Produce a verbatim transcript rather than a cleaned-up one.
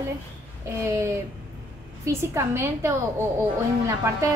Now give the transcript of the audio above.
Eh, físicamente o, o, o en la parte.